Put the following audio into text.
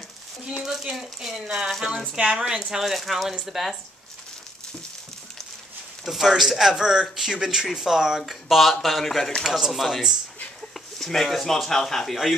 Can you look in Helen's camera and tell her that Colin is the best? The first ever Cuban tree frog. Bought by undergraduate council money. Funds. To make a small child happy. Are you